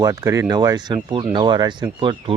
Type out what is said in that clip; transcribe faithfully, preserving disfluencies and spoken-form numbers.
વાત કરીએ નવા ઈસનપુર, નવા રાયસિંગપુર.